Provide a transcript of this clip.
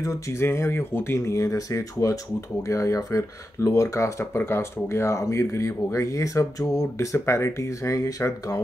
जो चीज़ें हैं ये होती नहीं है, जैसे छुआछूत हो गया या फिर lower caste upper caste हो गया, अमीर गरीब हो गया, ये सब जो डिसपैरिटीज़ हैं ये शायद गाँव।